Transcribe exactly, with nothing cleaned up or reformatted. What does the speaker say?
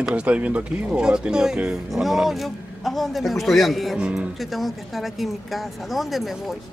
Mientras está viviendo aquí o ha tenido que abandonar? No, yo, ¿a dónde me voy a ir? Mm. Yo tengo que estar aquí en mi casa. ¿A dónde me voy?